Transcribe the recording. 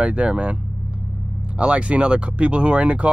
Right there, man. I like seeing other people who are in the car.